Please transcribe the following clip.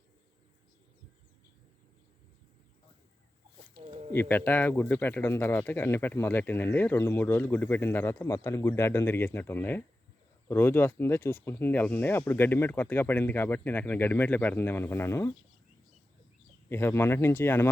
ఈ పెట్ట గుడ్డు పెట్టడం తర్వాత అన్ని పెట్ట మొదలెట్టిందండి. 2-3 రోజులు గుడ్డు పెట్టిన తర్వాత మొత్తానికి గుడ్డు ఆడడం తిరిగేసినట్టుంది. రోజు వస్తుంది, చూసుకుంటుంది, వెళ్తుంది. అప్పుడు గడ్డిమేట కొత్తగా పడింది కాబట్టి నేను అక్కడ గడ్డిమేటలో పెడుతుందేమో అనుకున్నాను. ఇక మొన్నటి నుంచి అనుమానం.